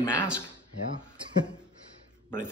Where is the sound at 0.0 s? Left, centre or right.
Centre.